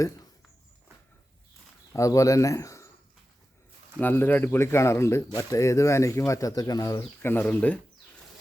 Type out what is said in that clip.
അതുപോലെ തന്നെ നല്ലൊരു അടിപൊളി കിണറുണ്ട്. ഏത് വേനയ്ക്കും വറ്റാത്ത കിണറുണ്ട്.